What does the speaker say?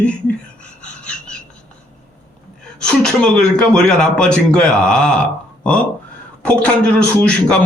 술 처먹으니까 머리가 나빠진 거야. 어? 폭탄주를 수십간.